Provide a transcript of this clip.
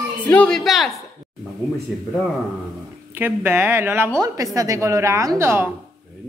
Snoopy, basta! Ma come sei brava! Che bello, la volpe state colorando?